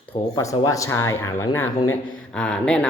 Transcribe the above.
โถปัสสาวะชายอ่างล้างหน้าพวกนี้ แนะนำ